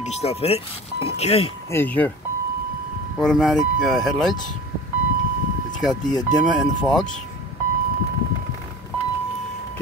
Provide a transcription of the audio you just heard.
Stuff in it. Okay, here's your automatic headlights. It's got the dimmer and the fogs.